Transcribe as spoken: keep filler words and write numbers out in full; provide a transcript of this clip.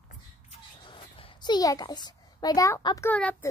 So yeah, guys, right now I'm going up the